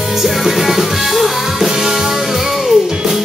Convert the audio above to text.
Tell me about that high road.